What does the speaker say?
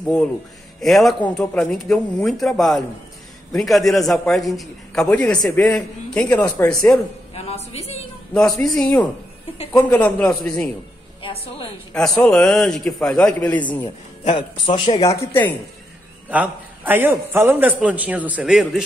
Bolo. Ela contou pra mim que deu muito trabalho. Brincadeiras à parte, a gente acabou de receber, né? Quem que é nosso parceiro? É o nosso vizinho. Nosso vizinho. Como que é o nome do nosso vizinho? É a Solange. A Solange que faz. Olha que belezinha. É só chegar que tem. Tá? Aí, eu, falando das plantinhas do celeiro, deixa